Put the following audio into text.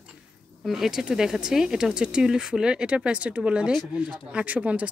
আমি এটা একটু দেখাচ্ছি, এটা হচ্ছে টিউলিপ ফুলের। এটার প্রাইসটা একটু বলে দিই, 850।